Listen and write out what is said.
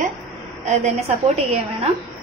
ഇതെന്നെ സപ്പോർട്ട് ചെയ്യുകയും വേണം.